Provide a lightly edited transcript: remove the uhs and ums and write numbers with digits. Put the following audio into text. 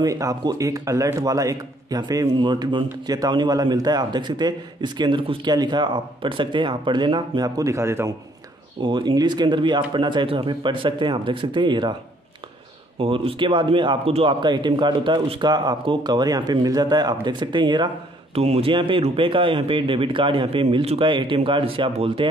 में आपको एक अलर्ट वाला एक यहाँ पे चेतावनी वाला मिलता है, आप देख सकते हैं। इसके अंदर कुछ क्या लिखा है आप पढ़ सकते हैं, आप पढ़ लेना, मैं आपको दिखा देता हूँ। और इंग्लिश के अंदर भी आप पढ़ना चाहे तो यहाँ पे पढ़ सकते हैं, आप देख सकते हैं ये रहा। और उसके बाद में आपको जो आपका एटीएम कार्ड होता है उसका आपको कवर यहाँ पे मिल जाता है, आप देख सकते हैं ये रहा। तो मुझे यहाँ पे रुपए का यहाँ पे डेबिट कार्ड यहाँ पे मिल चुका है, एटीएम कार्ड जिसे आप बोलते हैं।